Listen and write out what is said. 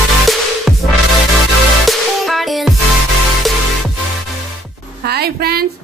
Hi friends.